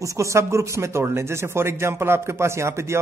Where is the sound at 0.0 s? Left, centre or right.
Right.